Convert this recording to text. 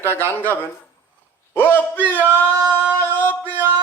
একটা গান গাবেন। ও পিয়া, ও পিয়া।